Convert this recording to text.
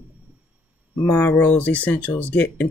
Marose Essentials. Get in